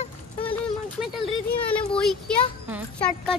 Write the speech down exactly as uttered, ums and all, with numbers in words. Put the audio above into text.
तो मेरे दिमाग में चल रही थी, मैंने वो ही किया शॉर्टकट।